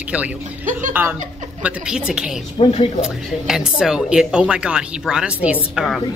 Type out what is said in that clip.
To kill you. But the pizza came. Spring Creek Road. And so it, oh my God, he brought us these.